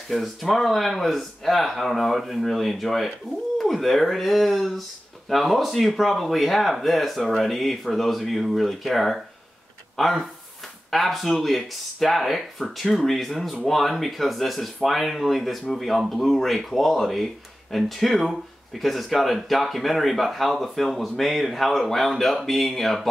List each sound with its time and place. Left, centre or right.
0.1 s speech: centre